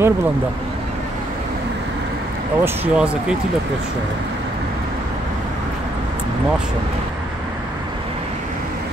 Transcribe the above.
زۆر بڵندە. ئەوە شێوازەکەیتی لە پێشەوە، ماشەڵڵا.